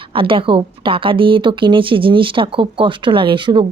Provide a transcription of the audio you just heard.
আর দেখো, টাকা দিয়ে তো কিনেছি জিনিসটা, খুব কষ্ট লাগে শুধু।